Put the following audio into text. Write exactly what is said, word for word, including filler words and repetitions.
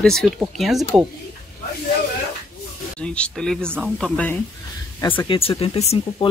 Esse filtro por quinhentos e pouco. Gente, televisão também. Essa aqui é de setenta e cinco polegadas.